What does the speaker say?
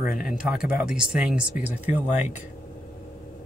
And talk about these things because I feel like